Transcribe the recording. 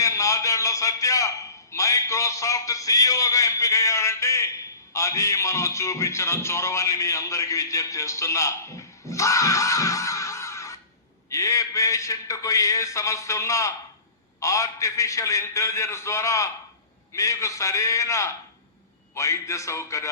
నాదెళ్ల సత్య Microsoft సీఈఓగా ఎంపికయ్యాడంటే అది మనం చూపించిన చొరవని మీ అందరికీ విజ్ఞప్తి చేస్తున్నా. ఏ పేషెంట్ కు ఏ సమస్య ఉన్నా ఆర్టిఫిషియల్ ఇంటెలిజెన్స్ ద్వారా మీకు సరైన వైద్య సౌకర్యాలు.